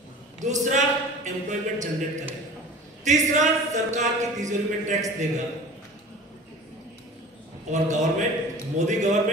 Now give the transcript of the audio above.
दूसरा, employment generate करेगा। तीसरा, सरकार की तिजोरी में टैक्स देगा। Our government, Modi government.